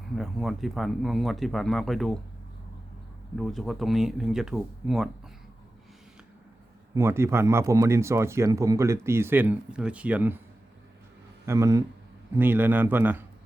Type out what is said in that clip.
เดี๋ยวงวดที่ผ่านมาค่อยดู ดูเฉพาะตรงนี้ถึงจะถูกงวด งวดที่ผ่านมาผมมาดินสอเขียน ผมก็เลยตีเส้นแล้วเขียน ให้มันนี่เลยนะเพื่อนนะ